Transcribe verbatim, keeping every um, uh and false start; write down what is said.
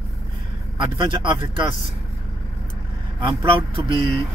Adventure Africa's. I'm proud to be.